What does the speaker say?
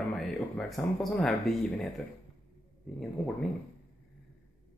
Mig uppmärksam på sådana här begivenheter. Det är ingen ordning.